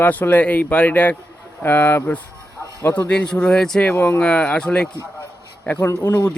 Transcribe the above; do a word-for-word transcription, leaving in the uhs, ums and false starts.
আসলে এই বাড়িটা আহ, কতদিন শুরু হয়েছে এবং আহ, আসলে কি এখন অনুভূতি?